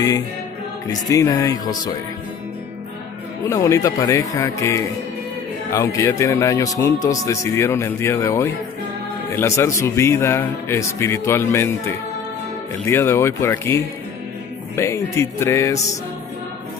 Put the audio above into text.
Cristina y Josué. Una bonita pareja que, aunque ya tienen años juntos, decidieron el día de hoy enlazar su vida espiritualmente. El día de hoy por aquí, 23.